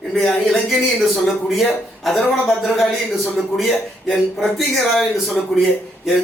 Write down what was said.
என்னுடைய இளைஞனி என்று சொல்லக்கூடிய அதர்வண பத்ரகாளி என்று சொல்லக்கூடிய என் பிரத்திகரா என்று சொல்லக்கூடிய என்